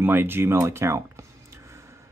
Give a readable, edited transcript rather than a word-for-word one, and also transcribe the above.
My Gmail account.